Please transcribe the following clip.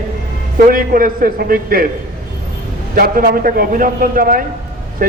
তৈরি করেছে শ্রমিকদের, যার জন্য আমি তাকে অভিনন্দন জানাই। সেই।